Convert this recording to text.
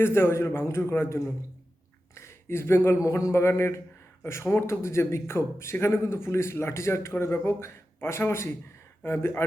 দেওয়া হয়েছিল ভাঙচুর করার জন্য। ইস্টবেঙ্গল মোহনবাগানের সমর্থকদের যে বিক্ষোভ, সেখানে কিন্তু পুলিশ লাঠিচার্জ করে ব্যাপক। পাশাপাশি।